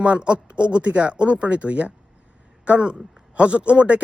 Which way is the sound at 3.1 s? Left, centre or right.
Right.